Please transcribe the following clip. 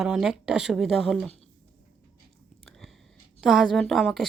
অনেকটা সুবিধা হলো। তো হাজব্যান্ডও আমাকে।